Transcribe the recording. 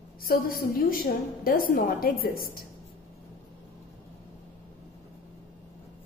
So the solution does not exist.